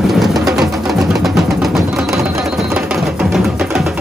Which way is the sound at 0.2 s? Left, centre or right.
Centre.